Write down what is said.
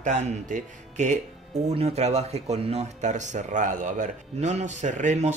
Importante que uno trabaje con no estar cerrado. A ver, no nos cerremos.